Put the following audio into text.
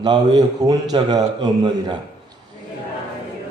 나 외에 구원자가 없느니라.